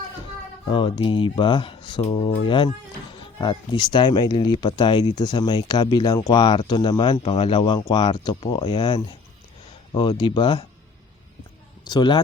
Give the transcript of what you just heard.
Oh, di ba? So, yan. At this time ay lilipat tayo dito sa may kabilang kwarto naman, pangalawang kwarto po. Ayan. Oh, di ba? So lahat